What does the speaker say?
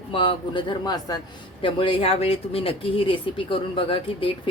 गुणधर्म असतात. त्यामुळे ह्यावेळी तुम्ही नक्की ही रेसिपी करून बघा की देठ.